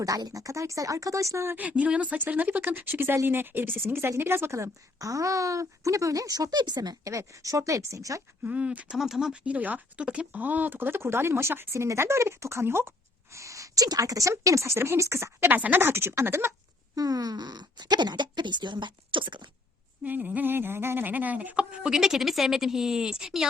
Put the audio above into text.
Kurdaleli ne kadar güzel arkadaşlar. Niloya'nın saçlarına bir bakın. Şu güzelliğine, elbisesinin güzelliğine biraz bakalım. Aa, bu ne böyle? Şortlu elbise mi? Evet, şortlu elbiseymiş ay. Tamam Niloya. Dur bakayım. Aa, tokaları da kurdaleli maşa. Senin neden böyle bir tokan yok? Çünkü arkadaşım benim saçlarım henüz kısa ve ben senden daha küçüğüm, anladın mı? Pepe nerede? Pepe istiyorum ben. Çok sıkıldım. Hop, bugün de kedimi sevmedim hiç. Miyav.